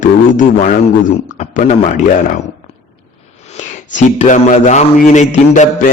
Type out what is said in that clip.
தொழுது வணங்குதும். அப்ப நம்ம அடியாராகும். சிற்றமதாம் வினை திண்டப்ப.